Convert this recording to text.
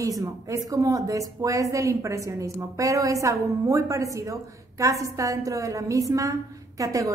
Es como después del impresionismo, pero es algo muy parecido, casi está dentro de la misma categoría.